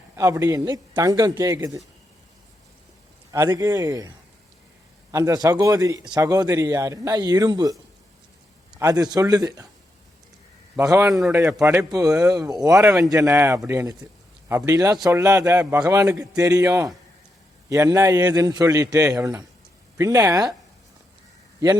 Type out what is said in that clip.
அப்படின்னு தங்கம் கேட்குது. அதுக்கு அந்த சகோதரி யாருன்னா இரும்பு, அது சொல்லுது, பகவானுடைய படைப்பு ஓர வஞ்சனை அப்படின்னு. அப்படிலாம் சொல்லாத, பகவானுக்கு தெரியும் என்ன ஏதுன்னு சொல்லிட்டு அப்படின்னா. பின்ன.